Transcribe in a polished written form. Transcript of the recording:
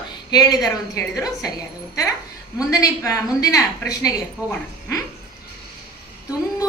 ಹೇಳಿದರು ಅಂತ ಹೇಳಿದರು. ಸರಿಯಾದ ಉತ್ತರ. ಮುಂದಿನ ಪ್ರಶ್ನೆಗೆ ಹೋಗೋಣ. ತುಂಬು.